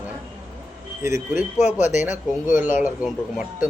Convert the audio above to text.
இது குறிப்பாக பார்த்தீங்கன்னா கொங்கு வெள்ளாளர் கவுண்டருக்கு மட்டும்.